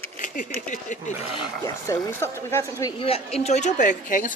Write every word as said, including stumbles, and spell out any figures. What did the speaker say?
Yes, so we stopped, we've had something to eat. You enjoyed your Burger King as